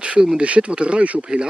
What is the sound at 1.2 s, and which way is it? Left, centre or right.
Speech, right.